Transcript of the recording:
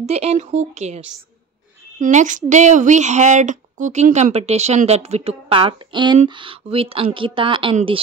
The end, who cares? Next day we had cooking competition that we took part in with Ankita and.